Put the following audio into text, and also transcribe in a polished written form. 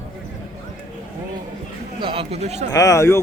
O da arkadaşlar. Ha yok.